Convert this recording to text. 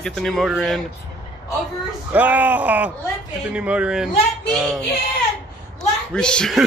Get the new motor in. Get the new motor in. Let me in! Let me in!